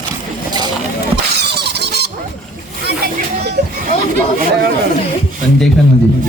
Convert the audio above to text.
Sanjay Shanmughi.